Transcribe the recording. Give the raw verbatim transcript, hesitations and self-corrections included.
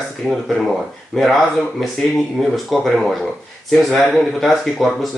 Країну до перемоги. Ми разом, ми сильні і ми обов'язково переможемо. Цим зверненням депутатський корпус.